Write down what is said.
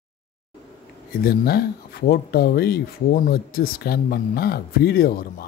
இது என்ன, ஃபோட்டோவை ஃபோன் வச்சு ஸ்கேன் பண்ணால் வீடியோ வருமா?